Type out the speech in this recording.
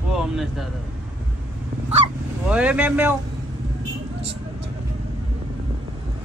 वो अमनेश दादा। ओए मैम।